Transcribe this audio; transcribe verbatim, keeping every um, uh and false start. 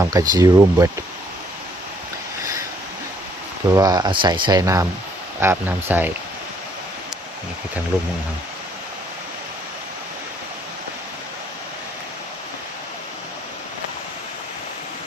ำก็สิอยู่ลุ่มเบิด เพื่อว่าอาศัยใช้น้ำอาบน้ำใส่ นี่คือทางลุ่มของเรา